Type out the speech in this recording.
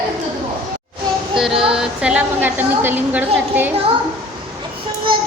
तर चला मग, आता मी कलिंगड खाते.